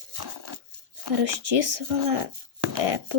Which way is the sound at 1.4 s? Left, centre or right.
Right.